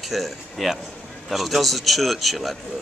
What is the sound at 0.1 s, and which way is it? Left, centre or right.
Speech, centre.